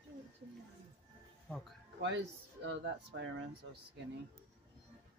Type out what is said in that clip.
Do it to me. Okay. Why is that Spider-Man so skinny?